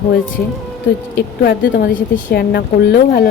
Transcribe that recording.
হয়েছে। তো একটু আধটু তোমাদের সাথে শেয়ার না করলেও ভালো।